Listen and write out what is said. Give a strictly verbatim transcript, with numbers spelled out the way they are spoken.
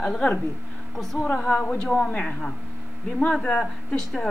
الغربي، قصورها وجوامعها. بماذا تشتهر؟